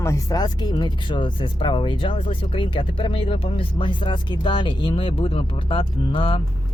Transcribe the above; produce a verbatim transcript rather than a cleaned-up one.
Магістратський, ми тільки що це справа виїжджали з Лесі Українки, а тепер ми їдемо по Міс- Магістратській далі, і ми будемо повертати на.